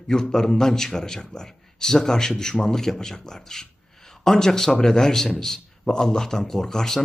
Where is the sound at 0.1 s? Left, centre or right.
Centre.